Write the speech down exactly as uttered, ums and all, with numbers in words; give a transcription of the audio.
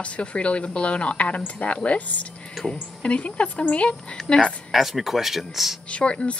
Feel free to leave them below and I'll add them to that list. Cool. And I think that's gonna be it. Nice. A- ask me questions. Short and